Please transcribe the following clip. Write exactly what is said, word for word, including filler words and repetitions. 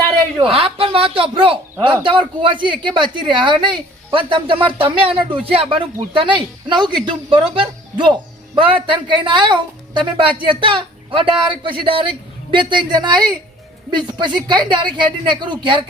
રહેજો. હા, પણ વાત વાપરો. હા. તમે તમાર કુવાસી એકે બાચી રહ્યા નહીં, પણ તમે તમાર તમે અને ડોશી આવવાનું ભૂલતા નહીં. અને હું કીધું બરોબર, જો બસ તને કહીને આવ્યો, તમે બાચી હતા. હવે ડાયરેક્ટ પછી ડાયરેક્ટ બે ત્રણ જણા આવી, બીજ પછી કઈ ડાયરેક્ટ હેડી ને કરું ઘેર.